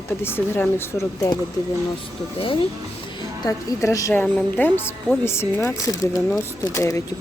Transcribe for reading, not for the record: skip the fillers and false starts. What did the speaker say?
50 грамів 49,99. Так, і драже M&M's по 18,99.